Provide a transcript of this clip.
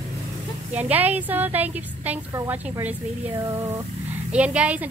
Yan guys, so thanks for watching for this video. Ayan guys,